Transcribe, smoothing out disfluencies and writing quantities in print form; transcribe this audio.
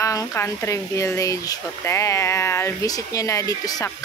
Ang Country Village Hotel. Visit nyo na dito sa